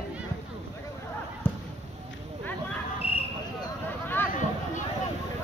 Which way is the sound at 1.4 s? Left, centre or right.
Centre.